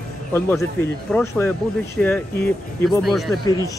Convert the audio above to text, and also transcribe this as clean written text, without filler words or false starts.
Он может видеть прошлое, будущее, и его можно